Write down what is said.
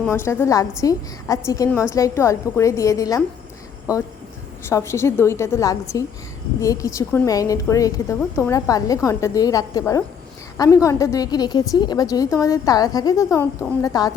মশলা তো লাগছেই, আর চিকেন মশলা একটু অল্প করে দিয়ে দিলাম। ও সবশেষে দইটা তো লাগছেই। দিয়ে কিছুক্ষণ ম্যারিনেট করে রেখে দেবো। তোমরা পারলে ঘন্টা দুয়েক রাখতে পারো, আমি ঘন্টা দুয়েকই রেখেছি। এবার যদি তোমাদের তাড়া থাকে তো তোমরা তাড়াতাড়ি।